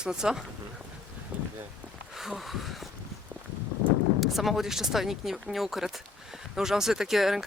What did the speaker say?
No co? Nie. Samochód jeszcze stoi, nikt nie ukradł. Nałożyłam sobie takie rękawice.